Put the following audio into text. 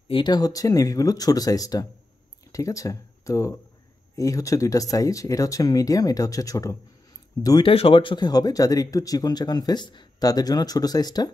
এইটা হচ্ছে নেভি ব্লুর ছোটো সাইজটা, ঠিক আছে? তো এই হচ্ছে দুইটা সাইজ, এটা হচ্ছে মিডিয়াম, এটা হচ্ছে ছোট। দুইটাই সবার চোখে হবে, যাদের একটু চিকন চাকান ফেস তাদের জন্য ছোট সাইজটা।